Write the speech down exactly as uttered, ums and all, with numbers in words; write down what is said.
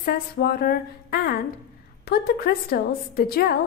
Excess water and put the crystals, the gel,